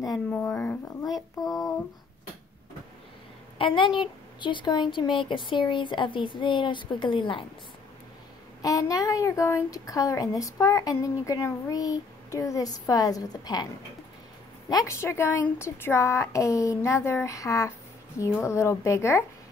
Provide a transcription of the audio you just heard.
Then more of a light bulb. And then you're just going to make a series of these little squiggly lines. And now you're going to color in this part, and then you're going to redo this fuzz with a pen. Next, you're going to draw another half U, a little bigger.